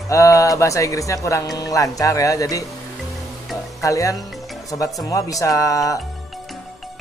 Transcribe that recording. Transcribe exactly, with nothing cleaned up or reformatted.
Uh, bahasa Inggrisnya kurang lancar ya. Jadi uh, kalian sobat semua bisa.